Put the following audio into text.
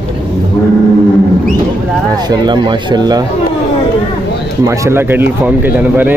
माशाल्लाह माशाल्लाह माशाल्लाह कैटल फार्म के जानवर हैं।